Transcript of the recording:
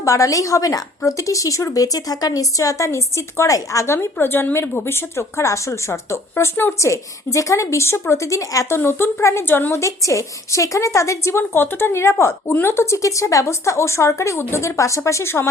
বাড়ালেই হবে না, প্রতিটি শিশুর বেঁচে থাকার নিশ্চয়তা নিশ্চিত করাই আগামী প্রজন্মের ভবিষ্যৎ রক্ষার আসল শর্ত। প্রশ্ন উঠছে, যেখানে বিশ্ব প্রতিদিন এত নতুন প্রাণের জন্ম দেখছে, সেখানে তাদের জীবন কতটা নিরাপদ? উন্নত চিকিৎসা ব্যবস্থা ও সরকারি উদ্যোগের পাশাপাশি সমাজ।